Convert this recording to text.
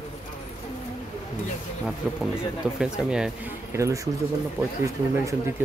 মাত্র 1500। তো ফ্রেন্ডস, আমি এটা হলো সূর্যকন্যা 35 নূর ম্যানশন দ্বিতীয়।